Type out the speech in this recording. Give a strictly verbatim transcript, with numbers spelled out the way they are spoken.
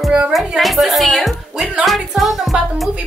Real Radio. but, Nice to see you. uh, We done already told them about the movie.